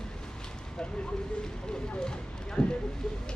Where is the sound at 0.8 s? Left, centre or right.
Left.